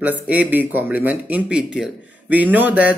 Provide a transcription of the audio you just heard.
plus AB complement in PTL. We know that